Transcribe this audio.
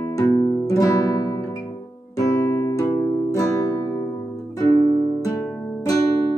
(no speech)